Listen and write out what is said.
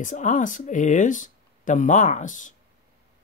Is asked is the mass.